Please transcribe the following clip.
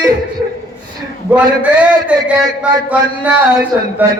গর্ভে থেকে একটা কন্যা সন্তান।